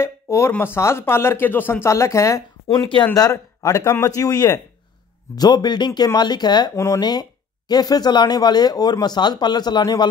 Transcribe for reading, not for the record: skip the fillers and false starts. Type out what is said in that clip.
और massage parlour के जो संचालक हैं उनके अंदर हड़कंप मची हुई है। जो बिल्डिंग के मालिक है उन्होंने कैफे चलाने वाले और मसाज पार्लर चलाने वालों।